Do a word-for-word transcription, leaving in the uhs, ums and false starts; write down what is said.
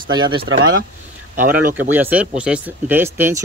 Está ya destrabada. Ahora lo que voy a hacer pues es destensionar.